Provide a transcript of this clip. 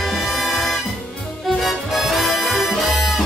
(no speech)